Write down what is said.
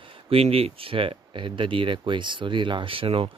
Quindi c'è da dire questo, rilasciano.